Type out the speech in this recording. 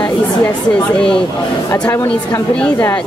ECS is a Taiwanese company that